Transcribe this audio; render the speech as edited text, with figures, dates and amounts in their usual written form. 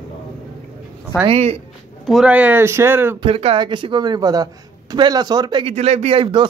साईं पूरा ये शहर फिरका है, किसी को भी नहीं पता। पहला 100 रुपए की जलेबी आई, 200।